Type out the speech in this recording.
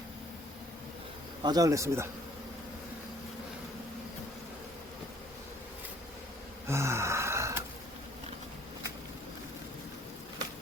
아작을 냈습니다.